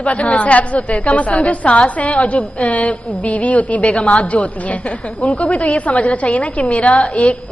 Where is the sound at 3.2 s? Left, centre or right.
Left.